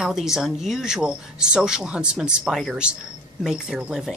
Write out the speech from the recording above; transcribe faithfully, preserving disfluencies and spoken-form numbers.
How these unusual social huntsman spiders make their living.